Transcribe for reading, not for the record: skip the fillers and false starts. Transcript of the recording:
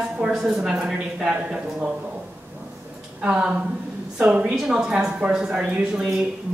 Forces, and then underneath that you've got the local. So regional task forces are usually